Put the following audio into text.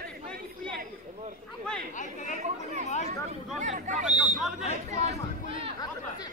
Baik į priekį. Baik. Dovydai.